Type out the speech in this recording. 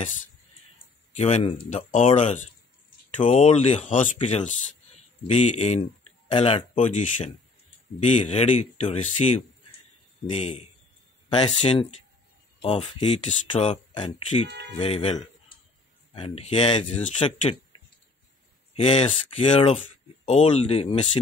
Has given the orders to all the hospitals, be in alert position, be ready to receive the patient of heat stroke and treat very well. And he has instructed, he has geared of all the machinery.